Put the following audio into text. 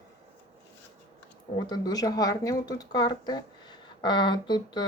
От, дуже гарні отут карти. Тут.